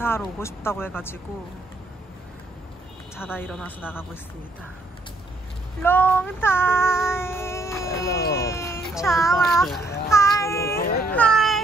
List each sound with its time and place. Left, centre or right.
0.0 s speech: centre
3.2 s speech: centre
5.8 s child singing: centre
8.4 s a sound: centre
10.0 s child singing: centre
10.8 s baby cry: left
11.1 s a sound: centre